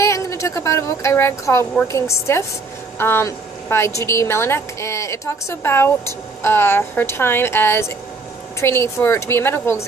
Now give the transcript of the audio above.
Today I'm going to talk about a book I read called Working Stiff by Judy Melinek, and it talks about her time as training to be a medical